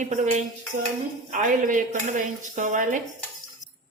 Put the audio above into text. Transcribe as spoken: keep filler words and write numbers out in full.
ఇప్పుడు వేయించుకొని ఆయిల్ వేయకుండా వేయించుకోవాలి.